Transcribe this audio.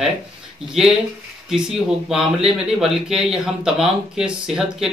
है। ये किसी मामले में नहीं बल्कि ये हम तमाम के सेहत के।